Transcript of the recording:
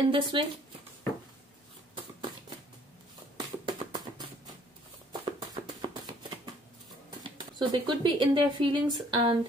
In this way. So they could be in their feelings and